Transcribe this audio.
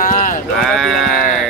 Đây.